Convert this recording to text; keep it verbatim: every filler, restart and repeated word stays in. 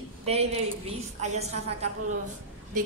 Very, very brief. I just have a couple of big